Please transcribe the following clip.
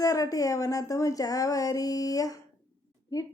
नजर ठेवण तुमच्यावरी.